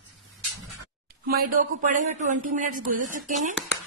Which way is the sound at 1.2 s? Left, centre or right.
Right.